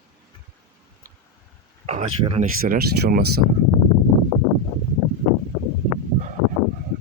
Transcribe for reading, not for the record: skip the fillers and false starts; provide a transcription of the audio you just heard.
Ağaç falan ekseler hiç olmazsa.